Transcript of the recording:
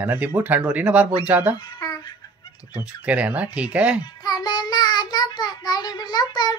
है ना दीपू, ठंड हो रही है ना बाहर बहुत ज्यादा। हाँ। तो तुम छुप के रहना, ठीक है? गाड़ी में।